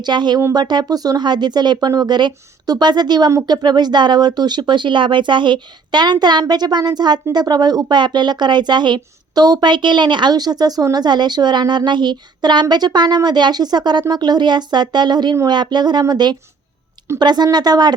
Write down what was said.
आहे. उंबरठ्या पुसून हळदीचं लेपन वगैरे, तुपाचा दिवा मुख्य प्रवेशद्वारावर तुळशीपाशी लावायचा आहे. त्यानंतर आंब्याच्या पानांचा हा अत्यंत प्रभावी उपाय आपल्याला करायचा आहे. तो उपाय केल्याने आयुष्याचं सोनं झाल्याशिवाय राहणार नाही. तर आंब्याच्या पानामध्ये अशी सकारात्मक लहरी असतात, त्या लहरींमुळे आपल्या घरामध्ये प्रसन्नता वाढते.